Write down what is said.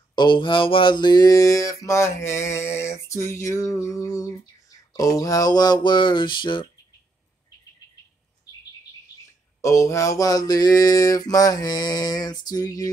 Oh, how I lift my hands to you. Oh, how I worship. Oh, how I lift my hands to you.